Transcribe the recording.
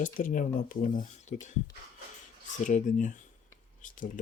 Шестерня, вона повинна тут всередині вставляти.